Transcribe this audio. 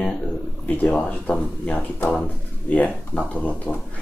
Viděla, že tam nějaký talent je na tohleto.